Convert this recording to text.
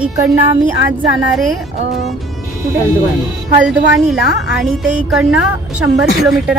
इकडनं आम्ही आज जाणार आहे कुठे? हल्द्वानीला आणि ते इकडनं 100 किलोमीटर.